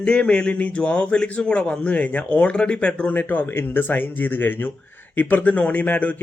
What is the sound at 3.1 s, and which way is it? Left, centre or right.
Speech, left.